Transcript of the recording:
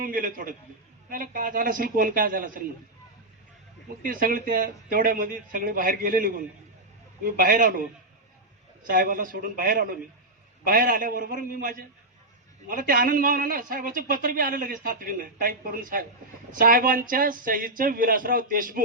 गेले थोडं. त्याला का झालं असेल, कोण काय झालं असेल म्हणून. मग ते सगळे त्या तेवढ्यामध्ये सगळे बाहेर गेले निघून. मी बाहेर आलो, साहेबाला सोडून बाहेर आलो. मी बाहेर आल्याबरोबर मी मला ते आनंद मावना ना, साहेबाचं पत्र बी आलं लगेच तातडीनं टाईप करून, साहेबांच्या सहीचं विलासराव देशमुख.